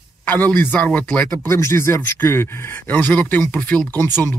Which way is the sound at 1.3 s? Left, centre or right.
Left.